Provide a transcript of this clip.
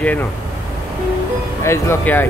Lleno. Es lo que hay.